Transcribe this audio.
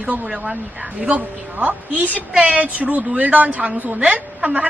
읽어보려고 합니다. 읽어볼게요. 20대에 주로 놀던 장소는 한번.